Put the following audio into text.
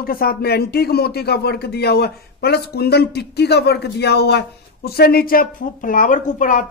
के साथ में एंटीक मोती का वर्क दिया हुआ है, प्लस कुंदन टिक्की का वर्क दिया हुआ है। उससे नीचे आप फ्लावर के ऊपर आते।